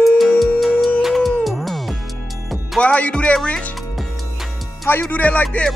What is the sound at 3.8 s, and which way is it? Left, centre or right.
Music, centre.